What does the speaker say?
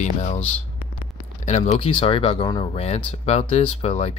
Females. And I'm low-key sorry about going on a rant about this, but like,